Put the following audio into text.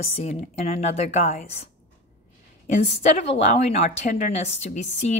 In another guise. Instead of allowing our tenderness to be seen